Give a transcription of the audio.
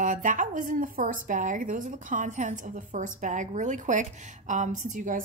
That was in the first bag. Those are the contents of the first bag. Really quick, since you guys